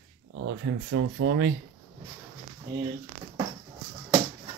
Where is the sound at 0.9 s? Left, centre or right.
Right.